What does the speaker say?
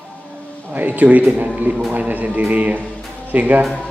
Enjoy dengan lingkungannya sendiri ya. Sehingga